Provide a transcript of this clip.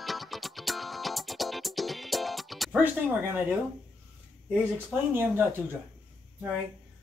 First thing we're going to do is explain the M.2 drive. All right.